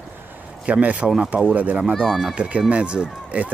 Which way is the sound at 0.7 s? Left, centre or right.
Right.